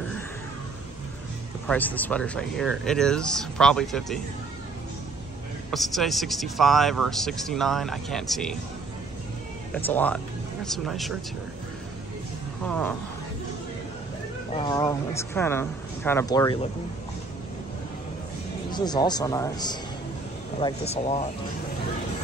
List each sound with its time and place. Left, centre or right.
1.7 s speech: centre
5.7 s speech: centre
9.8 s speech: centre
12.6 s speech: centre
14.5 s speech: centre
18.7 s speech: centre